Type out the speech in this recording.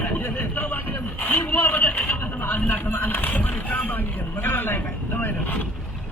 Temps baa ngi dem de. Lii bu ma la ko joxee, jox la sama àddina ak sama àllaaxira. Ma ne temps baa ngi dem. Demal lay bay. Damay dem.